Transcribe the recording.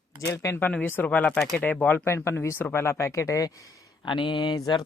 Gel pen पण 20 रुपयाला packet आहे. बॉल पेन पण 20 रुपयाला पॅकेट आहे. आणि जर